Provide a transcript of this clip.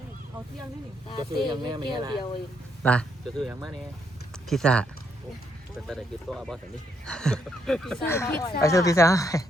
เอาเที่ยงนี่นี่ จะซื้อหยังแน่ไหมล่ะ เดียวเอง มา จะซื้อหยังมาเนี่ย พิซซ่า เป็นตาได้กินตัวบอสนี่ ซื้อพิซซ่า ไปซื้อพิซซ่าให้